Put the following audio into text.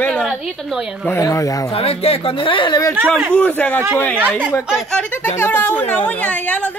Quebradito, no, ya no. Bueno, ya va. ¿Sabes qué? Cuando ella le ve el champú, se agachó ella. Ahí fue que Ahorita te quebrado una uña y ya lo